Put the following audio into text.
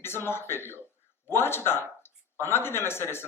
Bizi mahvediyor. Bu açıdan ana dili meselesi.